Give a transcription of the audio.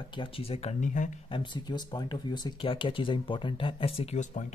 क्या चीज़ें करनी है, MCQs point of view से क्या क्या चीज़ें इंपॉर्टेंट है, SCQs point.